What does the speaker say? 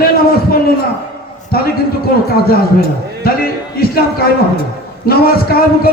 নামাজ পড়লো না, তাহলে কিন্তু কোনো কাজে আসবে না, তাহলে ইসলাম কায়েম হবে না। নামাজ কায়েম।